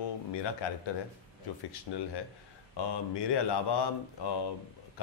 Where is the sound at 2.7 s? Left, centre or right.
Left.